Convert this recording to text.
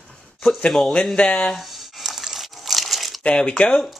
Put them all in there. There we go.